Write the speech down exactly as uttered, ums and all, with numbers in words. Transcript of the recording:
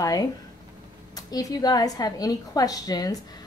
If you guys have any questions,